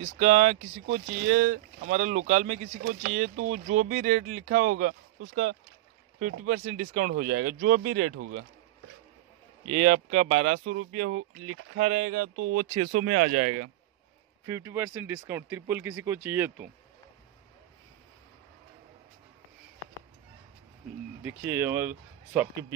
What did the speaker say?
इसका किसी को चाहिए, हमारा लोकल में किसी को चाहिए तो जो भी रेट लिखा होगा उसका 50% डिस्काउंट हो जाएगा, जो भी रेट होगा। ये आपका 1200 रुपये लिखा रहेगा तो वो 600 में आ जाएगा, 50% डिस्काउंट। त्रिपल किसी को चाहिए तो। देखिए हमारे शॉप के।